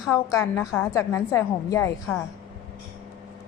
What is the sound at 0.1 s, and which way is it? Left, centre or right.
A woman's voice, centre.